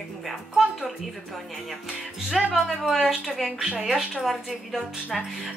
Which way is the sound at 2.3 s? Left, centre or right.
Centre.